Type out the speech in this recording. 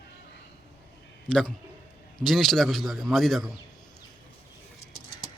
দেখো জিনিসটা দেখো, শুধু আগে মাদি দেখো।